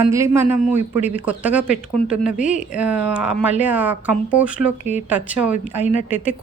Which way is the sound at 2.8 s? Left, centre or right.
Centre.